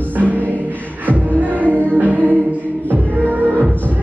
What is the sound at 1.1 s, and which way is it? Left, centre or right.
Music, right.